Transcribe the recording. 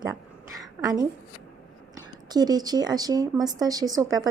आणि खिरीची अशी मस्त अशी सोप्या.